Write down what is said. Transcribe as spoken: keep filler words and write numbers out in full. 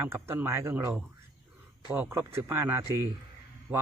ำกับต้นไม้ของเรา พอครบ สิบห้า นาที